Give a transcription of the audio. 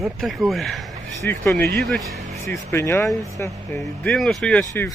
От таке. Всі, хто не їдуть, всі спиняються. І дивно, що я ще й.